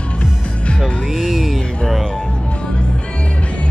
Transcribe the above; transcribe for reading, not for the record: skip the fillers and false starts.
Clean, bro.